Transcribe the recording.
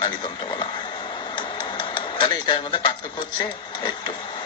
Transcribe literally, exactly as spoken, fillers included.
নালীতন্ত্র বলা হয়। তাহলে এটার মধ্যে পার্থক্য হচ্ছে একটু।